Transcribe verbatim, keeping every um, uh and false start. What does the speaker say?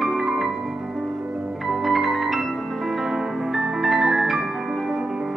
(no speech)